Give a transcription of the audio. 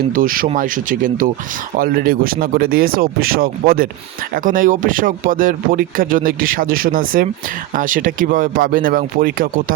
কিন্তু সময়সূচি কিন্তু অলরেডি ঘোষণা করে দিয়েছে অফিস সহায়ক পদের। এখন এই অফিস সহায়ক পদের পরীক্ষার জন্য একটি সাজেশন আছে, সেটা কিভাবে পাবেন এবং পরীক্ষা কোথায়।